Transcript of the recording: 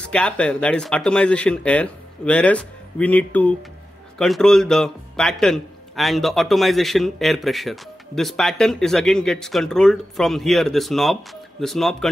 Cap air, that is atomisation air, whereas we need to control the pattern and the atomization air pressure. This pattern is again gets controlled from here, this knob. This knob